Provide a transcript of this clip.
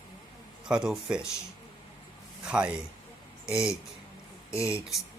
Cuttlefish ไข่ egg, eggs.